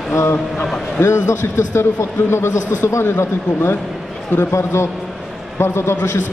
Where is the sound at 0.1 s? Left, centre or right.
Left.